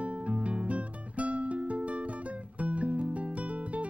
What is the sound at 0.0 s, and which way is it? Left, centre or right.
Music, right.